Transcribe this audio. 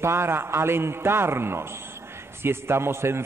Para alentarnos si estamos.